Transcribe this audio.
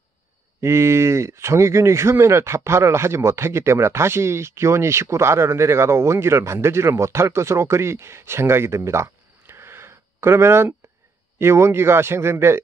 이 송이균이 휴면을 타파를 하지 못했기 때문에 다시 기온이 19도 아래로 내려가도 원기를 만들지를 못할 것으로 그리 생각이 듭니다. 그러면은 이 원기가 생성돼.